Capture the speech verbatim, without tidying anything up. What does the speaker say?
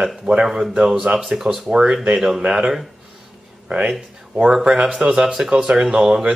Whatever those obstacles were, they don't matter, right? Or perhaps those obstacles are no longer